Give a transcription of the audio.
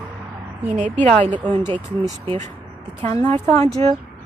Yine bir aylık önce ekilmiş bir dikenler tacı.